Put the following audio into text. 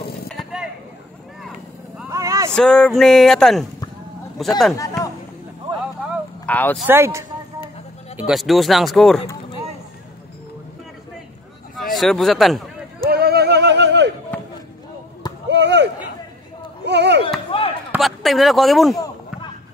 Serve ni Atan. Busatan. Outside. Iguas dus na ang score. Serve Busatan. Patay na lang kuha gibon.